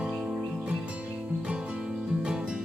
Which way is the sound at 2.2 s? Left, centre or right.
Centre.